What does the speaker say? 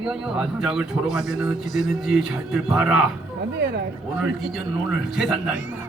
반장을 조롱하면 어찌 되는지 잘들 봐라. 오늘 니년은 오늘 재산날이다.